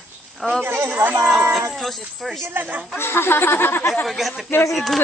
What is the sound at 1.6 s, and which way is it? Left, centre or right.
Speech, centre.